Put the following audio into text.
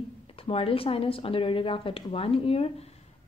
Ethmoidal sinus on the radiograph at 1 year.